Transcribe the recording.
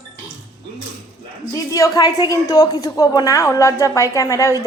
দিদিও খাইছে, কিন্তু ও কিছু করবো না, ও লজ্জা পায় ক্যামেরা। ওই।